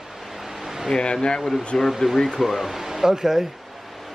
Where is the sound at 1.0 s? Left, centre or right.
Left.